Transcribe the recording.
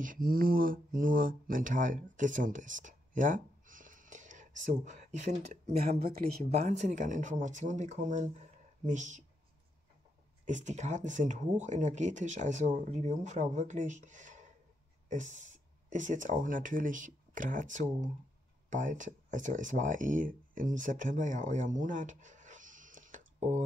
Nur mental gesund ist. Ja? So, ich finde, wir haben wirklich wahnsinnig an Informationen bekommen. Die Karten sind hochenergetisch, also liebe Jungfrau, wirklich, es ist jetzt auch natürlich gerade so bald, also es war eh im September ja euer Monat.